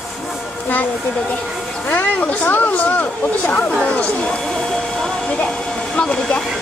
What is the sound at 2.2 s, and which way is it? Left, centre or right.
Speech, left.